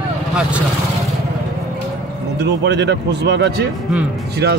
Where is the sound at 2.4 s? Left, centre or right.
Right.